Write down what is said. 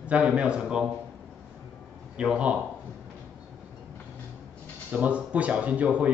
这样有没有成功？有哈。怎么不小心就会？